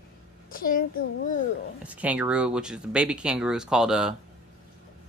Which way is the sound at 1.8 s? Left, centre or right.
Centre.